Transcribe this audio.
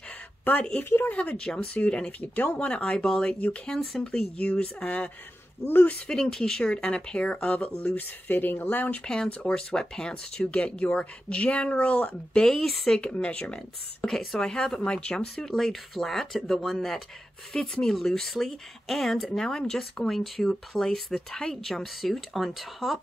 But if you don't have a jumpsuit and if you don't want to eyeball it, you can simply use a loose fitting t-shirt and a pair of loose fitting lounge pants or sweatpants to get your general basic measurements. Okay, so I have my jumpsuit laid flat, the one that fits me loosely, and now I'm just going to place the tight jumpsuit on top